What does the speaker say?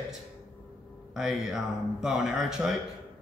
A bow and arrow choke.